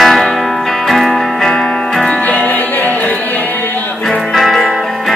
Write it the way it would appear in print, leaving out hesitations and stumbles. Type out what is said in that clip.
Yeah.